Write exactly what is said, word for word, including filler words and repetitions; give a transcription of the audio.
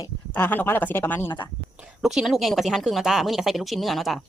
จ้าหั่นออกมาแล้วก็สิได้ประมาณนี้เนาะจ้า ลูกชิ้นมันลูกใหญ่หนูก็สิหั่นครึ่งเนาะจ้ามื้อนี้ก็ใส่เป็นลูกชิ้นเนื้อเนาะจ้า